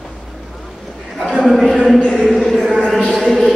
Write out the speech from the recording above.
Abbiamo bisogno di recuperare il senso.